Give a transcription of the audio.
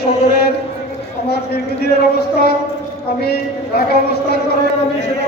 সদরের আমার দীর্ঘদিনের অবস্থান, আমি ঢাকা অবস্থান করে আমি।